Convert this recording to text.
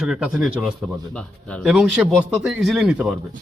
কাছে নিয়ে চলে আসতে পারবে। বাহ, দারুণ। এবং সে বস্তাতে ইজিলি নিতে পারবে।